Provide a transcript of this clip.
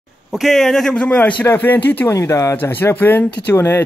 오케이, 안녕하세요. 무슨 모양 알시라프엔 티티곤입니다. 자, 시라프엔 티티곤의